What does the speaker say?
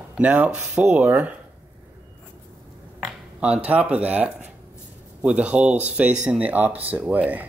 Now 4 on top of that with the holes facing the opposite way.